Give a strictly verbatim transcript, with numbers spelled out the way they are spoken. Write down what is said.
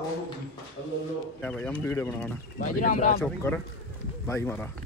क्या भाई हम वीडियो बनाना। भाई राम राम। चोकर भाई हमारा।